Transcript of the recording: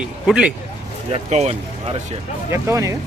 कुठली? 51, 1200. 51 आहे का?